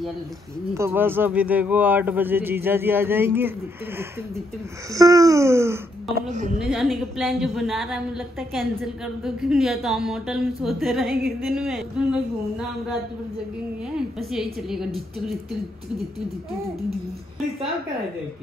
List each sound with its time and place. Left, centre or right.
0.7 s a woman's voice: centre
4.9 s speech: centre
6.1 s a woman's voice: right
6.6 s a woman's voice: centre
13.9 s a woman's voice: centre